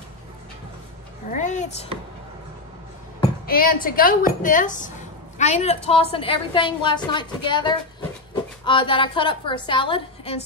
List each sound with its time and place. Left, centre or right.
1.3 s speech: left
3.4 s a woman's voice: left